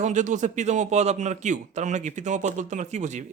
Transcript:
এখন যেহেতু বলছে পিতম পদ আপনার কিউ, তার মানে কি পিতম পদ বলতে আমরা কি বুঝি?